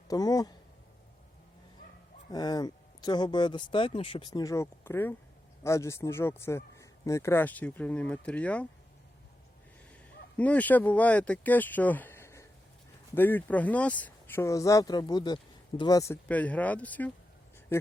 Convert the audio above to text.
Тому цього буде достатньо, щоб сніжок укрив, адже сніжок — це найкращий укривний матеріал. Ну і ще буває таке, що дають прогноз, що завтра буде 25 градусів.